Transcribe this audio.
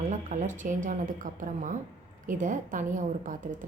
நல்லா colour change ஆனதுக்கப்புறமா இதை தனியாக ஒரு பாத்திரத்தில்.